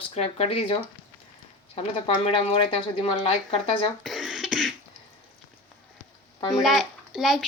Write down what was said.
Subscribe કરી દીજો. ચાલો તો પામેડા મોરે ત્યાં સુધીમાં લાઈક કરતા જાઓ. પામેડા. લાઈક.